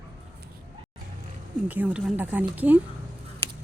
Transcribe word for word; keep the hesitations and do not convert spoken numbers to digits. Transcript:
இங்கே ஒரு வெண்டைக்காய் நிற்கி.